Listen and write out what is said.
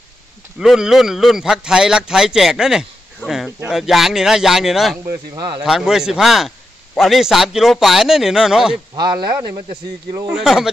รุ่นพรรคไทยรักไทยแจกนะเนี่ย ยางนี่นะ ยางนี่นะ ถังเบอร์ 15 แล้ว ถังเบอร์ 15 อันนี้ 3 กิโลปลายนะนี่เนาะ อันนี้ผ่านแล้วนี่ มันจะ 4 กิโลแล้วนี่